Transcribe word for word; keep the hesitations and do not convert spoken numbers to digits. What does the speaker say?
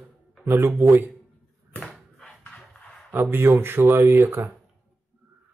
на любой объем человека.